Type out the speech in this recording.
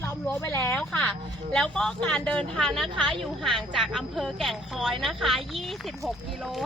ล้อมรั้วไปแล้วค่ะ แล้วก็การเดินทางนะคะอยู่ห่างจากอำเภอแก่งคอยนะคะ 26 กิโล